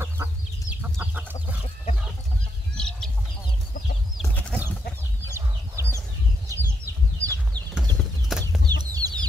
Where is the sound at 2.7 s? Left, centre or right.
Centre.